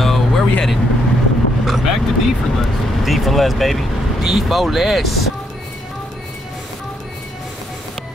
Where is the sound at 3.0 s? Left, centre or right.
Centre.